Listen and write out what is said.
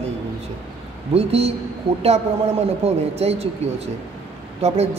હોય છે. ભૂલથી ખોટા પ્રમાણમાં નફો વહેંચાઈ ચૂક્યો છે, તો આપણે.